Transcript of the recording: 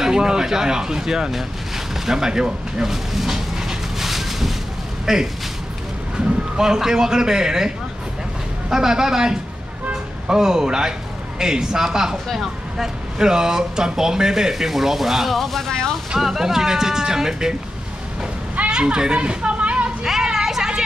你没有买到呀？剩这尔。 200给我，没有吗？哎，我给我搁咧卖呢。拜拜拜拜。好，来，哎，300块。对吼。对。那个全部买买冰有萝卜啊。好，拜拜哦。讲真的，这真正免冰，伤济咧。哎，来，小姐。